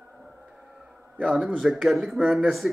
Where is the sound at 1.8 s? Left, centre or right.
Centre.